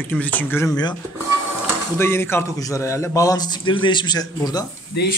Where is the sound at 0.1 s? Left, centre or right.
Centre.